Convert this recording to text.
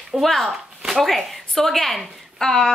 Well, okay, so again,